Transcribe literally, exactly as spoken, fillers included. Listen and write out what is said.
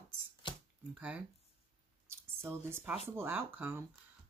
Okay. So this possible outcome